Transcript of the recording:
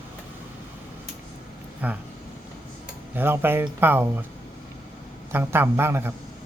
เดี๋ยวลองไปเป่า ทางต่ำบ้างนะครับ